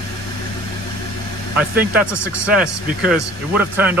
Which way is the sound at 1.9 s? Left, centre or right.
Centre.